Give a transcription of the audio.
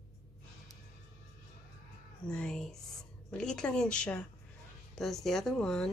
Nice. Maliit lang yan siya. Tapos the other one.